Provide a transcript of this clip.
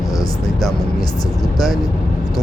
Знайдемо місце в готелі. В тому